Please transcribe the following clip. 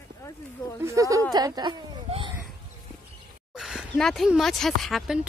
Tata. Nothing much has happened.